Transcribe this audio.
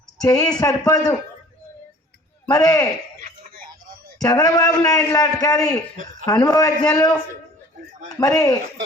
చెయ్యి సరిపోదు. మరి చంద్రబాబు నాయుడు లాంటి గారి అనుభవజ్ఞులు, మరి.